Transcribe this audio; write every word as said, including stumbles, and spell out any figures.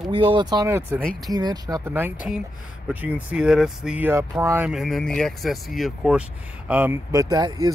Wheel that's on it. It's an eighteen inch, not the nineteen, but you can see that it's the uh, Prime and then the X S E, of course. Um, but that is